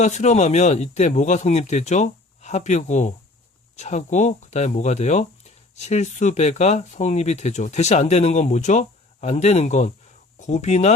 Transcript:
수렴하면 이때 뭐가 성립되죠? 합이고 차고 그 다음에 뭐가 돼요? 실수배가 성립이 되죠. 대신 안 되는 건 뭐죠? 안 되는 건 곱이나.